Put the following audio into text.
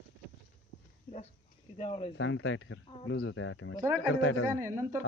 किती आवडायचं? चांगलं टाईट कर, लूज होत आहे ऑटोमॅटिक. सरळ खाली जायचं काय नाही नंतर.